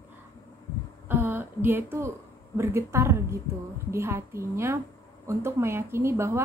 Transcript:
Dia itu bergetar gitu di hatinya untuk meyakini bahwa.